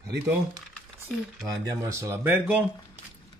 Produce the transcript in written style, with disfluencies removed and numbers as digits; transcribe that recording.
Salito? Sì. Andiamo verso l'albergo.